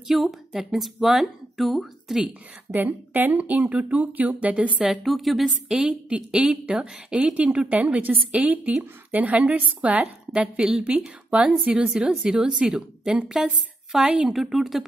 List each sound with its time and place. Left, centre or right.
0.1 s speech: centre
2.7 s speech: right
5.0 s a woman's voice: centre